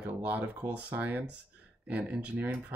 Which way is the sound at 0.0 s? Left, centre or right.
Centre.